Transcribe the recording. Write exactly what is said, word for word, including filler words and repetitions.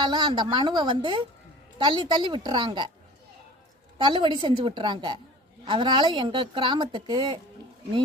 அந்த மனுவை வந்து தள்ளி தள்ளி விட்டுறாங்க, தள்ளுபடி செஞ்சு விட்டுறாங்க. அதனால் எங்கள் கிராமத்துக்கு. நீ.